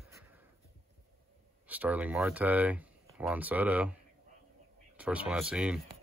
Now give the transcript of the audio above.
Starling Marte, Juan Soto. First one I've seen.